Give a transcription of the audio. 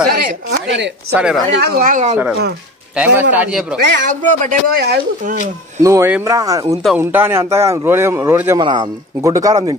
సరేరా. సరే. Time start చేయ బ్రో. నువ్వు ఏమ్రా ఉంటా అని అంతగా రోజు మన గుడ్డు కారం తింటా.